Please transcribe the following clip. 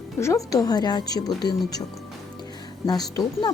Жовто-гарячий будиночок. Наступна.